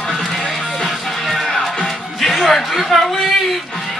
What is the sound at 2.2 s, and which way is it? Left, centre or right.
Chatter, centre.